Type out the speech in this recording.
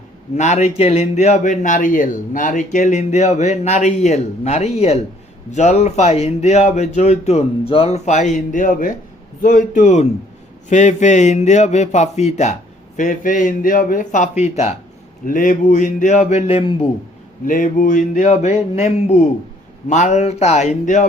নারিকেল হিন্দি হবে নারিয়েল, নারিকেল হিন্দি হবে নারিয়েল, নারিয়েল। জলপাই হিন্দি হবে জৈতুন, জলপাই হিন্দি হবে জৈতুন। ফেফে হিন্দি হবে ফাফিতা, ফেফে হিন্দি হবে ফাফিতা। লেবু হিন্দি হবে লেম্বু, লেবু হিন্দি হবে নেম্বু। মালটা হিন্দি হবে।